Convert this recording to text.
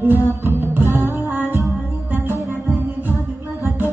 หลับตาลงแต่ไม่ได้แต่เช้าถึงมาก็จะ